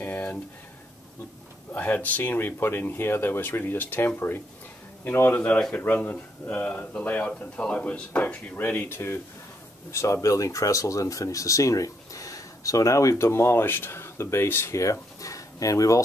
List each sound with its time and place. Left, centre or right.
0.0 s a sound: left
1.7 s speech: left
9.8 s speech: left
14.8 s speech: left